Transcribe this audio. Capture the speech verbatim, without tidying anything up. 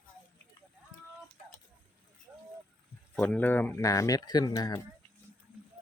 ฝนเริ่มหนาเม็ดขึ้นนะครับ